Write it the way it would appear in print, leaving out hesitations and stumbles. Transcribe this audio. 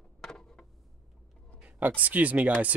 Excuse me, guys.